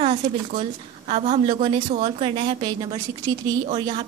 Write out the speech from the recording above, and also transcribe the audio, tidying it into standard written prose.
तरह से बिल्कुल अब हम लोगों ने सॉल्व करना है पेज नंबर 63 और यहाँ।